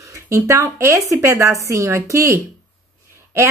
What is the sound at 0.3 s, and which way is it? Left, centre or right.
A woman's voice, right.